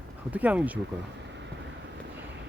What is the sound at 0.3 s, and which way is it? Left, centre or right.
Speech, centre.